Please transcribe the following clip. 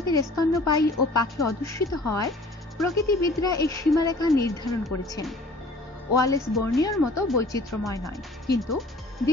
স্তন্যপায়ী ও পাখি অধ্যুষিত হওয়ায় প্রকৃতিবিদরা এই সীমারেখা নির্ধারণ করেছেন। ওয়ালেস বোর্নিওর মতো বৈচিত্র্যময় নয়, কিন্তু।